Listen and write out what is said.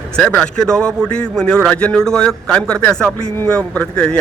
साहेब, राजकीय दबावापोटी राज्य निवडणूक आयोग कायम करते असं आपली प्रतिक्रिया.